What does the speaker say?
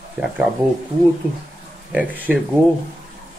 Que acabou o culto, é que chegou.